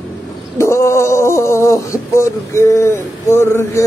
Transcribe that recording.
No, ¿por qué? ¿Por qué?